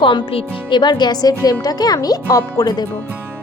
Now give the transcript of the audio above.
Complete. এবার গ্যাসের ফ্লেমটাকে আমি অফ করে দেব।